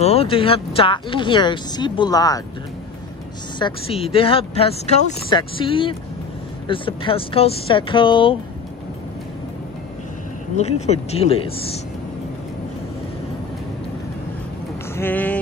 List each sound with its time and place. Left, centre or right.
0.0 s speech: centre
3.5 s speech: centre
10.6 s speech: left
15.0 s speech: centre